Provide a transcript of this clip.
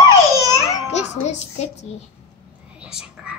This is sticky.